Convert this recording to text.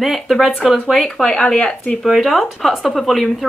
The Red Scholar's Wake by Aliette de Bodard, Heartstopper Volume 3.